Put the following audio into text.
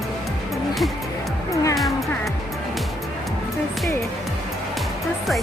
งามค่ะ ดูสิ ดูสวย